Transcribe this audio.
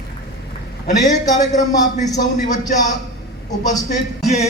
અને એ કાર્યક્રમમાં આપની સૌની વચ્ચે ઉપસ્થિત જે.